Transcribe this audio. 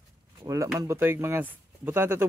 Wala man butay mga butan ta.